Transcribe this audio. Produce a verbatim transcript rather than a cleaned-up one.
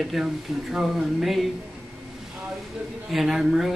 Them controlling me, and I'm really.